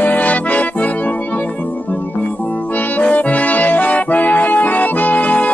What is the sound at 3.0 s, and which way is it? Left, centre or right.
Accordion, left.